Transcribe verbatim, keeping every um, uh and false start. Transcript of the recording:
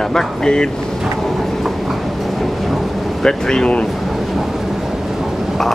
Mäkkiin. Petriun.